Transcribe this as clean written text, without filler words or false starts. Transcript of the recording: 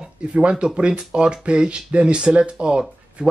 If you want to print odd page, then you select odd. If you